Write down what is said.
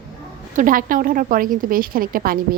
তো ঢাকনা ওঠানোর পরে কিন্তু বেশ খানিকটা পানি।